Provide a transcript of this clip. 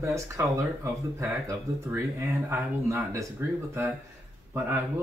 Best color of the pack of the three, and I will not disagree with that, but I will.